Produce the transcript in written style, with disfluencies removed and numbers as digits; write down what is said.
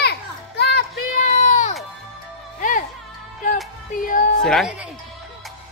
起来。